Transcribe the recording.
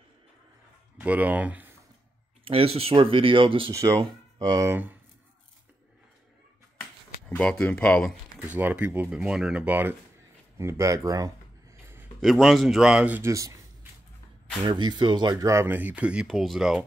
But it's a short video just to show about the Impala, because a lot of people have been wondering about it in the background. It runs and drives. It just, whenever he feels like driving it, he pulls it out.